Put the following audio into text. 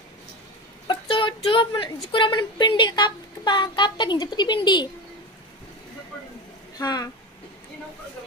पर तो जो अपन जिको अपन पिंडी काप काप तक जपती पिंडी। हाँ।